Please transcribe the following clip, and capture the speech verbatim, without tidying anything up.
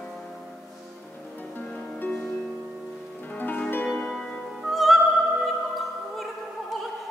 Corpo.